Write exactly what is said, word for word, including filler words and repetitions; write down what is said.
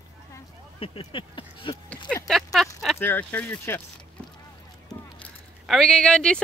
Sarah, share your chips. Are we gonna go and do